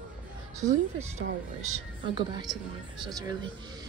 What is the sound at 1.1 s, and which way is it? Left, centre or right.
A woman's voice, right.